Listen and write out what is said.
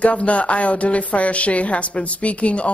Governor Ayodele Fayose has been speaking on.